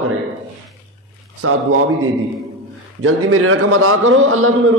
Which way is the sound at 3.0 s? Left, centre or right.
Right.